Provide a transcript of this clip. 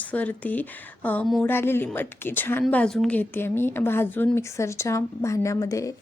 वरती मोड आलेली मटकी छान भाजून घेते मी. भाजून मिक्सरच्या भांड्यामध्ये.